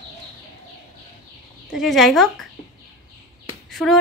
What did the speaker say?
তো যে যাই হোক, শুরু।